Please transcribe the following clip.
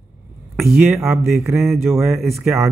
ये आप देख रहे हैं जो है इसके आगे।